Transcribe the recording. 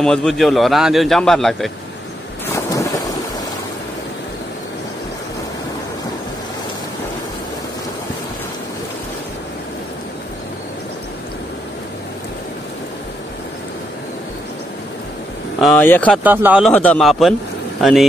मजबूत जेवलो, रानात येऊन जाम भार लागतंय. एखाद तास लावला होता मग आपण आणि.